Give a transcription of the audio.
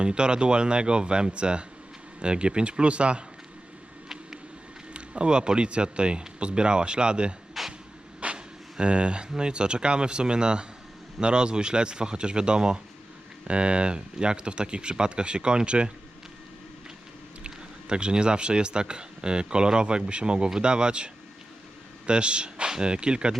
Monitora dualnego w MC G5 Plusa. No, była policja, tutaj pozbierała ślady. No i co, czekamy w sumie na rozwój śledztwa, chociaż wiadomo, jak to w takich przypadkach się kończy. Także nie zawsze jest tak kolorowo, jakby się mogło wydawać. Też kilka dni.